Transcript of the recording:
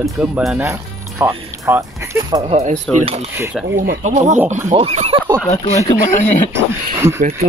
Welcome banana hot hot Hot hot and so delicious lah. Oh, mak. Allah. Oh. Welcome, welcome banana. Welcome.